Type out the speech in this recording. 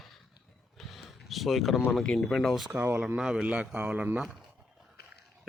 So ఇక్కడ మనకి independent house కావాలన్నా, విల్లా కావాలన్నా.